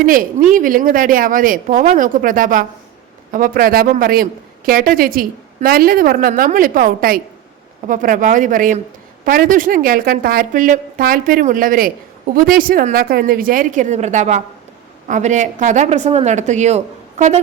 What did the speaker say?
പിന്നെ നീ വിലങ്ങുതാടി ആവാതെ പോവാൻ നോക്കു പ്രതാപ. അപ്പോൾ പ്രതാപം പറയും, കേട്ടോ ചേച്ചി, നല്ലത് പറഞ്ഞാൽ നമ്മളിപ്പോൾ ഔട്ടായി. അപ്പോൾ പ്രഭാവതി പറയും, പരദൂഷണം കേൾക്കാൻ താല്പര്യമുള്ളവരെ ഉപദേശിച്ച് നന്നാക്കാമെന്ന് വിചാരിക്കരുത് പ്രതാപ. അവരെ കഥാപ്രസംഗം നടത്തുകയോ കഥ.